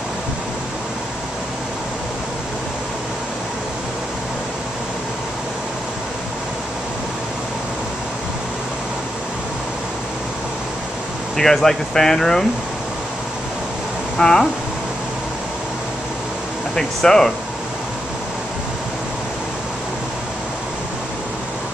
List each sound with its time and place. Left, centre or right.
11.3 s speech: centre
14.1 s speech: centre
16.7 s speech: centre